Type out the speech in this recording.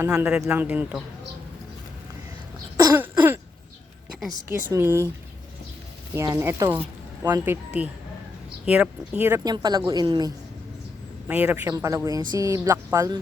100 lang din to. Excuse me. Yan, ito, 150. Hirap, hirap niyang palaguin, me. Mahirap siyang palaguin. Si Black Palm.